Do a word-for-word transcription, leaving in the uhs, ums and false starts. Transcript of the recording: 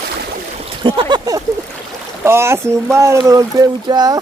¡Ah, su madre! Me golpeé, muchacho.